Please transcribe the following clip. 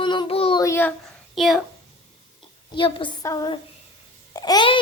Воно було, я писала.